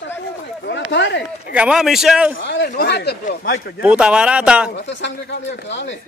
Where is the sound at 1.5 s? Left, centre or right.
Centre.